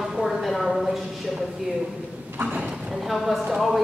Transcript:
Important than our relationship with you. And help us to always